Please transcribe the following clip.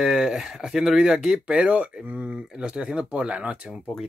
Haciendo el vídeo aquí, pero lo estoy haciendo por la noche, un poquito.